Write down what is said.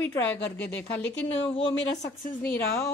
भी ट्राई करके देखा, लेकिन वो मेरा सक्सेस नहीं रहा।